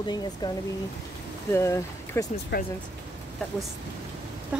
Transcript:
Is going to be the Christmas presents that was the